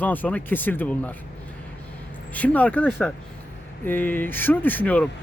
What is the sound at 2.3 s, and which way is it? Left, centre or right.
A man's voice, centre.